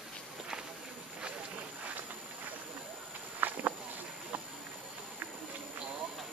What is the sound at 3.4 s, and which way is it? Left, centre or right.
Walk, right.